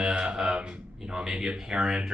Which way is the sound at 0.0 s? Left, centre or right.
Centre.